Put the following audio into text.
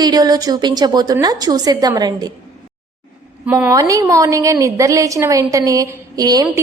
వీడియోలో చూపించబోతున్నా, చూసేద్దాం రండి. మార్నింగ్ మార్నింగే నిద్ర లేచిన వెంటనే ఏం